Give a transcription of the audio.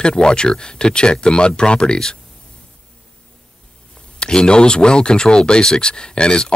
PitWatcher to check the mud properties. He knows well control basics and is